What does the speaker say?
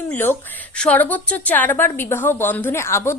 লোক সর্বোচ্চ 4 বার বিবাহ বন্ধনে আবদ্ধ।